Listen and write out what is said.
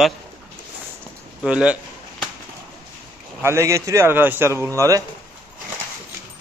Böyle hale getiriyor arkadaşlar bunları.